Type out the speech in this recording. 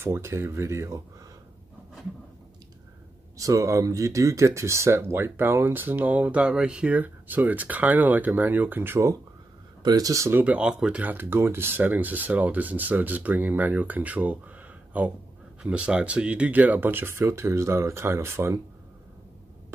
4K video. So you do get to set white balance and all of that right here. So it's kind of like a manual control, but it's just a little bit awkward to have to go into settings to set all this instead of just bringing manual control out from the side. So you do get a bunch of filters that are kind of fun.